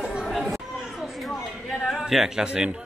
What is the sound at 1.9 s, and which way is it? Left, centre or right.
Speech, centre.